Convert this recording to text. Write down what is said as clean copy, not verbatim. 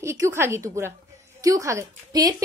ये क्यों खा गई तू पूरा, क्यों खा गई? फिर?